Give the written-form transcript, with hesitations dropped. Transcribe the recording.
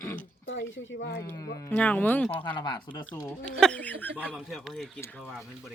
ต่อยชูชีวาอยู่บ่ เหงามึง คอคาราวะสุดซู บ่บางเทื่อเขาเฮ็ดกินเขาว่ามันบ่ได